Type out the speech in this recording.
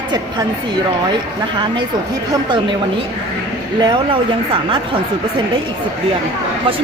7,400 นะคะ ในส่วนที่เพิ่มเติมในวันนี้ แล้วเรายังสามารถผ่อน 0%ได้อีก 10 เดือนเพราะฉะ